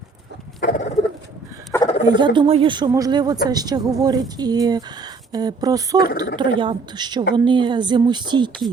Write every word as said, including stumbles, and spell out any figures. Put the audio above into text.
Я думаю, що, можливо, це ще говорить і про сорт троянд, що вони зимостійкі.